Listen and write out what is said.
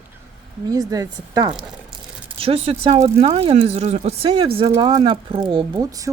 Мені здається, так. Щось оця одна, я не зрозуміла. Оце я взяла на пробу цю.